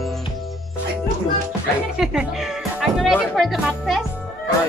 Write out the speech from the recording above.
Are you ready for the mock test?